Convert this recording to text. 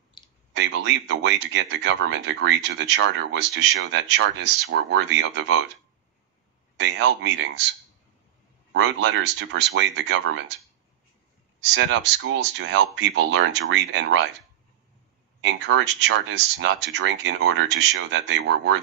They believed the way to get the government agree to the charter was to show that Chartists were worthy of the vote. They held meetings, wrote letters to persuade the government, set up schools to help people learn to read and write, encouraged Chartists not to drink in order to show that they were worthy.